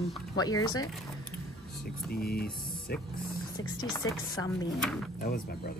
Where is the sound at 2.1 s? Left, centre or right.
Left.